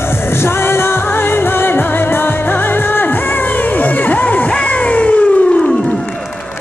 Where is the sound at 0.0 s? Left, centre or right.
Left.